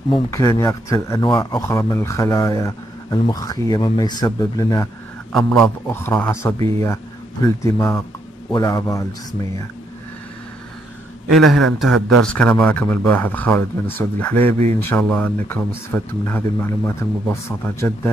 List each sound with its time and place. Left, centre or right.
0.1 s a man's voice: centre
5.3 s a man's voice: centre
11.3 s a man's voice: centre